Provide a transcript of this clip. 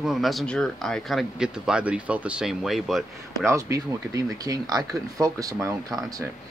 Messenger, I kind of get the vibe that he felt the same way, but when I was beefing with Kadeem the King, I couldn't focus on my own content.